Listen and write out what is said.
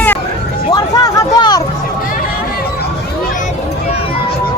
বর্ষা হাত ধর।